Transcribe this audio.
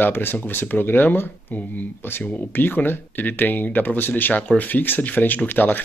A pressão que você programa, assim, o pico, né? Ele tem, dá pra você deixar a cor fixa, diferente do que tá lá.